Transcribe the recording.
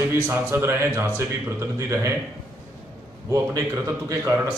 भी सांसद रहे, जहां से भी प्रतिनिधि रहे, वो अपने कृतित्व के कारण।